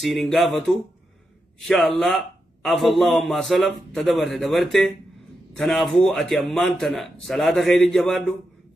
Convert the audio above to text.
Siin hin gaafatu insha Allah. Afallahu ammaa salaf, ta dabarte dabarte. Tanaafuu ati ammaan tana salaata keetin jabaadhu.